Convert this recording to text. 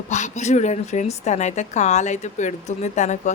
పాప చూడండి ఫ్రెండ్స్, తనైతే కాలు అయితే పెడుతుంది తనకు.